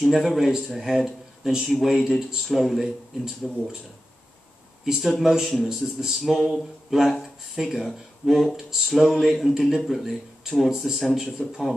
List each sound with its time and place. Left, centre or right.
0.0 s speech: centre
3.4 s speech: centre
4.8 s a man's voice: centre